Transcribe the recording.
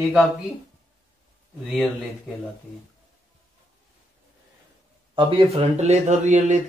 एक आपकी rear lathe कहलाती है। अब ये फ्रंट लेथ और रियर लेथ।